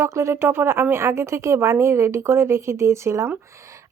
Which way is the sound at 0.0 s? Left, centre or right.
Right.